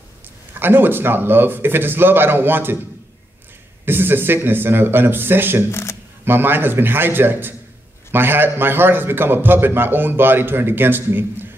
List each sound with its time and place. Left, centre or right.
0.6 s a man's voice: right
3.8 s a man's voice: right
5.7 s speech: left
6.2 s a man's voice: right